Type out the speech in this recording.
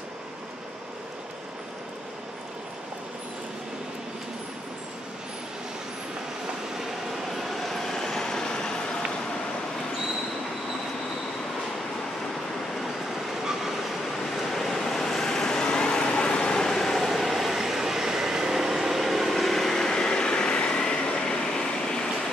(no speech)